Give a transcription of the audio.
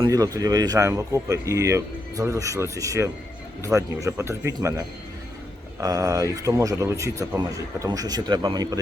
Понеділок тоді виїжджаємо в окопи, і залишилося ще 2 дні. Вже потерпіть мене. І хто може долучитися, поможіть, тому що ще треба мені.